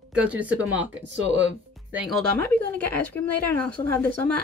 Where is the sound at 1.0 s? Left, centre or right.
Right.